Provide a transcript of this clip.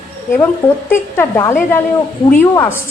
এবং প্রত্যেকটা ডালে ডালেও কুড়িও আসছে।